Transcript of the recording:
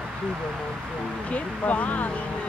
Che palle!